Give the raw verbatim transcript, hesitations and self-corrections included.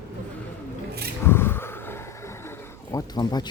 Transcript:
От вам бачите.